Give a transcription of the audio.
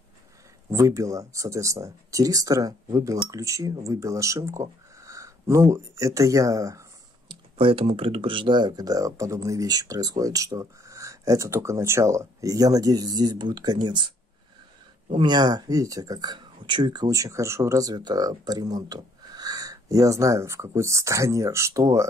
Выбила, соответственно, тиристора, выбила ключи, выбила шимку. Ну, это я поэтому предупреждаю, когда подобные вещи происходят, что это только начало. И я надеюсь, здесь будет конец. У меня, видите, как чуйка очень хорошо развита по ремонту. Я знаю, в какой стороне что.